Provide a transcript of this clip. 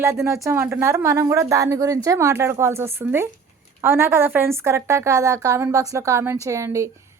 దినోత్సవం అంటున్నారు. మనం కూడా దాని గురించే మాట్లాడుకోవాల్సి వస్తుంది. అవునా కదా ఫ్రెండ్స్? కరెక్టా కాదా? కామెంట్ బాక్స్లో కామెంట్ చేయండి.